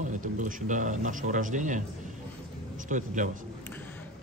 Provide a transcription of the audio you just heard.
Это было еще до нашего рождения. Что это для вас?